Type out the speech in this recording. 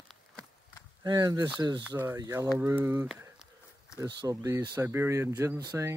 And this is yellowroot. This will be Siberian ginseng.